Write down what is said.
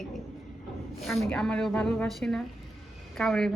আমি আমারও ভালোবাসি না, কাউরে।